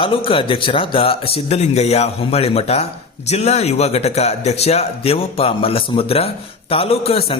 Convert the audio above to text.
ತಾಲೂಕಾ ಅಧ್ಯಕ್ಷರಾದ ಸಿದ್ದಲಿಂಗಯ್ಯ ಹೊಂಬಾಳಿಮಠ, ಜಿಲ್ಲಾ ಯುವ ಘಟಕ ಅಧ್ಯಕ್ಷ ದೇವಪ್ಪ ಮಲ್ಲಸಮುದ್ರ, ತಾಲೂಕಾ.